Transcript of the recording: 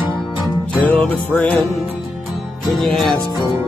Tell me, friend, can you ask for